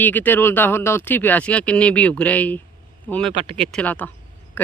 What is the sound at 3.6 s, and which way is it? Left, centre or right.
Speech, centre.